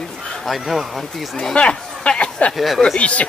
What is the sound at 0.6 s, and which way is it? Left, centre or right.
Speech, centre.